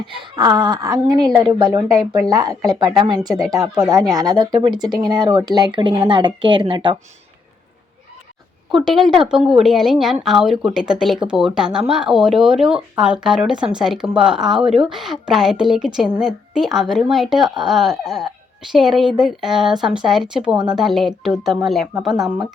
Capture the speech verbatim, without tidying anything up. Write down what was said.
അങ്ങനെയുള്ള ഒരു ബലൂൺ ടൈപ്പുള്ള കളിപ്പാട്ടം മേടിച്ചത് കേട്ടോ. അപ്പോൾ അതാ ഞാനതൊക്കെ പിടിച്ചിട്ട് ഇങ്ങനെ റോട്ടിലേക്കൂടി ഇങ്ങനെ നടക്കുകയായിരുന്നു കേട്ടോ. കുട്ടികളുടെ ഒപ്പം കൂടിയാൽ ഞാൻ ആ ഒരു കുട്ടിത്തത്തിലേക്ക് പോകട്ടാ. നമ്മൾ ഓരോരോ ആൾക്കാരോട് സംസാരിക്കുമ്പോൾ ആ ഒരു പ്രായത്തിലേക്ക് ചെന്നെത്തി അവരുമായിട്ട് ഷെയർ ചെയ്ത് സംസാരിച്ച് പോകുന്നതല്ലേ ഏറ്റവും ഉത്തമം അല്ലേ? അപ്പോൾ നമുക്ക്.